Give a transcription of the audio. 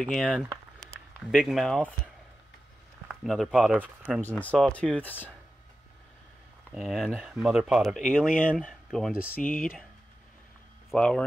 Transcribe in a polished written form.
Again, Big Mouth, another pot of Crimson Sawtooths, and mother pot of Alien going to seed, flowering.